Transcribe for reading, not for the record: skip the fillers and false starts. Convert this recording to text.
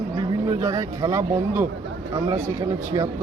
বিভিন্ন জায়গায় খেলা বন্ধ, আমরা সেখানে 76।